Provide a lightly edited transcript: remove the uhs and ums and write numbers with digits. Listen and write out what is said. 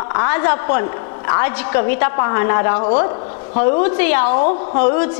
आज आपण आज कविता पाहणार आहोत, हळूच याओ हळूच.